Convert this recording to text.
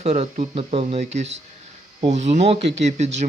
Тут, напевно, якийсь повзунок, який піджимає.